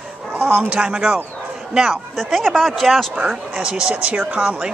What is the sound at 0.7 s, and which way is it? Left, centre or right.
Speech, centre.